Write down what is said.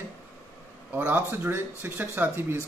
और आपसे जुड़े शिक्षक साथी भी इस।